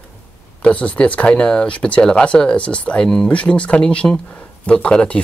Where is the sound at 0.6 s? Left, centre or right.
Left.